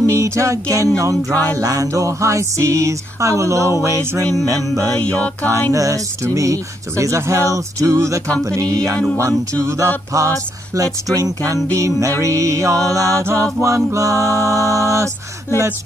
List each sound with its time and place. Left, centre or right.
0.0 s music: right
4.9 s music: centre
5.7 s speech: right
9.6 s music: right
10.1 s speech: right
11.7 s music: right